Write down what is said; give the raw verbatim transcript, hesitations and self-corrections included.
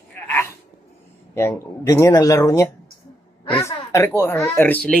Ah. Yan, ganyan ang laro niya. Res- Aray ko, wrestling.